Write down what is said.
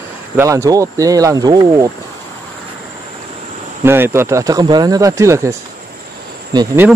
Kita lanjut, ini lanjut. Nah, itu ada kembarannya tadi lah guys. Nih, ini.